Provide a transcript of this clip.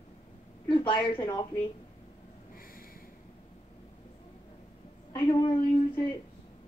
The fire tin off me. I don't want to lose it.